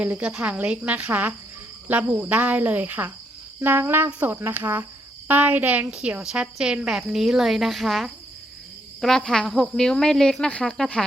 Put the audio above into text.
หรือกระถางเล็กนะคะ ระบุได้เลยค่ะ นางรากสดนะคะ ป้ายแดงเขียวชัดเจนแบบนี้เลยนะคะ กระถาง 6 นิ้วไม่เล็กนะคะ กระถาง